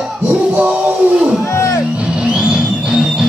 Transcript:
Hubou!